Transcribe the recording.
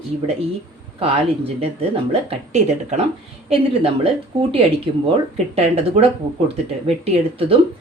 ഇവിടെ ഈ 1/4 ഇഞ്ചിന്റെ ഇത് നമ്മൾ കട്ട് ചെയ്തെടുക്കണം. എന്നിട്ട് നമ്മൾ കൂട്ടിയടിക്കുമ്പോൾ കിട്ടേണ്ടത് കൂടെ കൊടുത്തിട്ട് വെട്ടിയെടുത്തതും.